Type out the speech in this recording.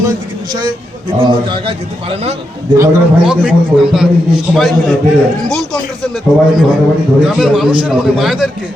রাজনৈতিক বিষয়ে বিভিন্ন জায়গায় যেতে পারে না। ব্লক ভিত্তিক আমরা সবাই মিলে তৃণমূল কংগ্রেসের নেতৃত্বে গ্রামের মানুষের মনে মায়েদেরকে।